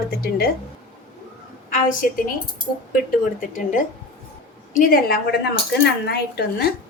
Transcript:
കൊടുത്തിട്ടുണ്ട്. ആവശ്യത്തിന് ഉപ്പിട്ട് കൊടുത്തിട്ടുണ്ട്. ഇനി ഇതെല്ലാം കൂടെ നമുക്ക് നന്നായിട്ടൊന്ന്